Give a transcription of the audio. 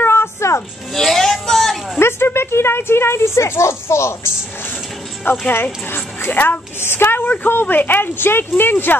Awesome. Yeah, buddy. Mr. Mickey 1996. It's Russ Fox. Okay. Skyward Colby and Jake Ninja.